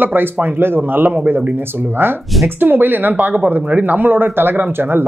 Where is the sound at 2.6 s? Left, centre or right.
Right.